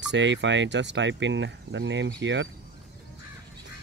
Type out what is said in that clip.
Say if I just type in the name here.